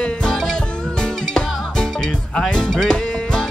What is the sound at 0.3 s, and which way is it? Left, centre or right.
Music, centre.